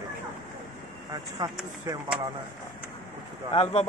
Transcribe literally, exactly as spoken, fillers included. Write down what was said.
Hə, çıxartdı Hüseyn balanı qutudan. Əlbaba.